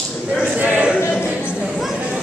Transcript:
Thursday.